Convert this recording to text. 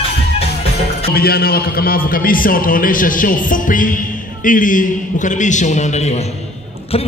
Vijana wakakamavu kabisa wataonesha show fupi ili kukaribisha unaandaliwa.